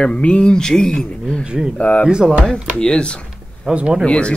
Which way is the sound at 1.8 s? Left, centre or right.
Left.